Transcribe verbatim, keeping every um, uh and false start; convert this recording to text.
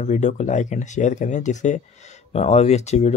Video को like and share करें, जिससे मैं और भी अच्छी वीडियो।